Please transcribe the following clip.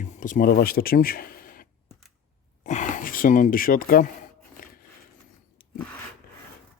Posmarować to czymś. Wsunąć do środka.